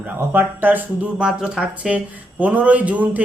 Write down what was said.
অফারটা শুধুমাত্র থাকছে 15ই জুন।